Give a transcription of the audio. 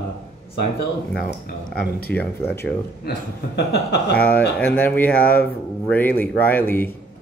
Seinfeld? No, I'm too young for that joke. And then we have Riley.